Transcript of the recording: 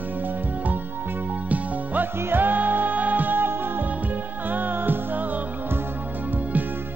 Oki omu, angka omu.